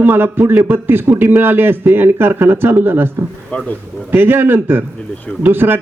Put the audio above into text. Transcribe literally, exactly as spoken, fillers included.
तुम्हाला पुढले बत्तीस कोटी मिळाले असते आणि कारखाना चालू झाला असता. त्याच्यानंतर दुसरा.